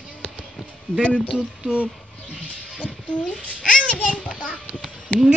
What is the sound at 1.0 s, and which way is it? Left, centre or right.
Speech, left.